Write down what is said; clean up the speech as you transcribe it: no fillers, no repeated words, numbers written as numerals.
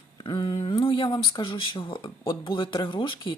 Ну, я вам скажу, що от були три грушки,